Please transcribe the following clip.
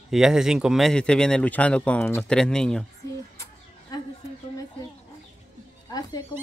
Y hace 5 meses usted viene luchando con los 3 niños. Sí, hace 5 meses. Hace como